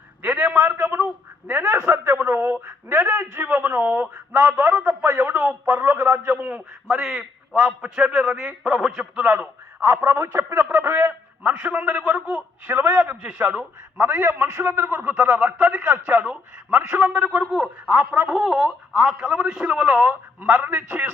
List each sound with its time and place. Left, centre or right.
0.2 s a sound: centre
0.9 s a sound: right
1.8 s a man's voice: right
5.3 s a man's voice: right
5.6 s a man's voice: right
6.3 s a man's voice: right
6.9 s a man's voice: centre
9.3 s a man's voice: right